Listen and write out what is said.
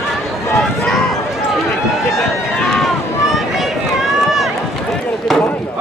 You got a good line, though.